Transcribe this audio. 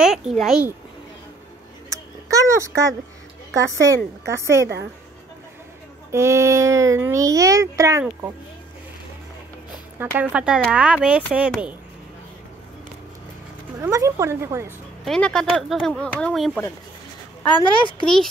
E y la I. Carlos Caseda. El Miguel Tranco. Acá me falta la A, B, C, D. Lo más importante con eso. También acá dos muy importantes. Andrés.